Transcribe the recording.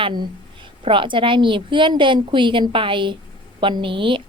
เพราะจะได้มีเพื่อนเดินคุยกันไป วันนี้